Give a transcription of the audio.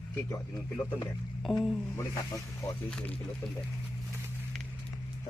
ที่จอดอยู่นู่นเป็นรถต้นแบบ โอ้ บริษัทมาขอซื้อคืนเป็นรถต้นแบบ